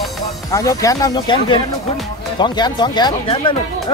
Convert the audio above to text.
ยกแขนนำ ยกแขนขึ้น สองแขน สองแขน สองแขนเลยลูก